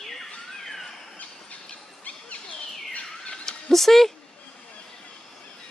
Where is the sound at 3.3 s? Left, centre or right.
Centre.